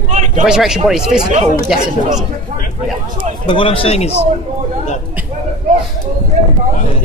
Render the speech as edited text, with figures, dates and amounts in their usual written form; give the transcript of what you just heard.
The resurrection body is physical, yes, and no. Yeah. But what I'm saying is that.